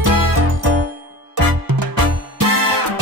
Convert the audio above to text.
(no speech)